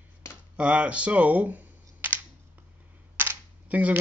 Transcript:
So things are